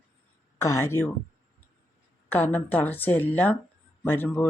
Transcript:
കാര്യവും. കാരണം തളർച്ചയെല്ലാം വരുമ്പോൾ.